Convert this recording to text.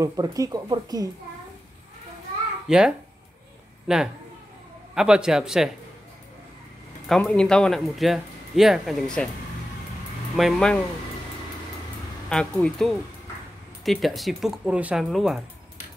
Pergi kok pergi? Ya. Nah, apa jawab Syekh? Kamu ingin tahu anak muda? Iya, Kanjeng Syekh. Memang aku itu tidak sibuk urusan luar.